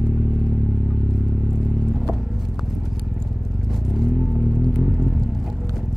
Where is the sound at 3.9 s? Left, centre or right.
Centre.